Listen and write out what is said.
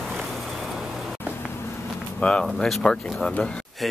Wow, nice parking, Honda. Hey.